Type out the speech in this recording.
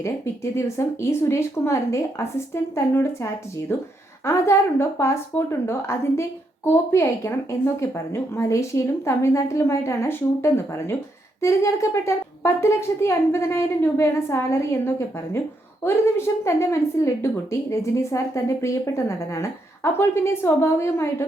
പിറ്റേ ദിവസം ഈ സുരേഷ് കുമാറിന്റെ അസിസ്റ്റന്റ് തന്നോട് ചാറ്റ് ചെയ്തു. ആധാറുണ്ടോ, പാസ്പോർട്ടുണ്ടോ, അതിന്റെ കോപ്പി അയക്കണം എന്നൊക്കെ പറഞ്ഞു. മലേഷ്യയിലും തമിഴ്നാട്ടിലുമായിട്ടാണ് ഷൂട്ടെന്ന് പറഞ്ഞു. തിരഞ്ഞെടുക്കപ്പെട്ടാൽ 10,50,000 രൂപയാണ് സാലറി എന്നൊക്കെ പറഞ്ഞു. ഒരു നിമിഷം തന്റെ മനസ്സിൽ ലഡ്ഡു പൊട്ടി. രജനി സാർ തന്റെ പ്രിയപ്പെട്ട നടനാണ്. അപ്പോൾ പിന്നെ സ്വാഭാവികമായിട്ടും.